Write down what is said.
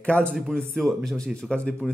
Calcio di punizione, mi sembra sì, su calcio di punizione.